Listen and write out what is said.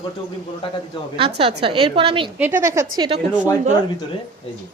করতে অগ্রিম কোনো টাকা দিতে হবে না। আচ্ছা আচ্ছা, এরপর আমি এটা দেখাচ্ছি, এটা খুব সুন্দর। হোয়াইট কালারের ভিতরে, এই যে।